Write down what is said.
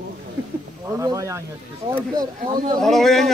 Araba yan yatmış. Alper, Araba yan.